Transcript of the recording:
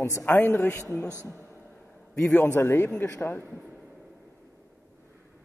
Uns einrichten müssen, wie wir unser Leben gestalten.